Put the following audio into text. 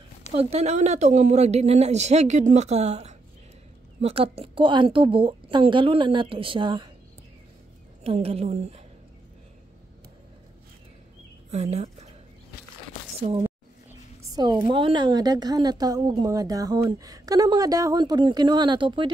Pag tan-aw nato nga murag di na na siya gyud makakuan tubo, tanggalon na nato siya. Tanggalon. Ana. So mao na nga daghan na taog mga dahon. Kana mga dahon pud nga kinuha nato, pwede.